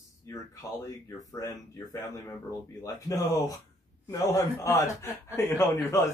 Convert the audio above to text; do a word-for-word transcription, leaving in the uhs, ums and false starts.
Your colleague, your friend, your family member will be like, no, no, I'm not. You know, and you realize